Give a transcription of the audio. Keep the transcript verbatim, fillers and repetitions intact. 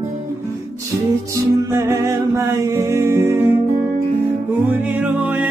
지친 내 마음 위로해.